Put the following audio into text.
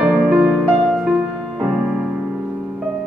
(no speech)